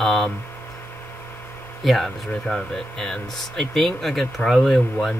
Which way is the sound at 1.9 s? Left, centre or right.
Centre.